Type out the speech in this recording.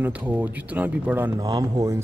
हो, जितना भी बड़ा नाम हो।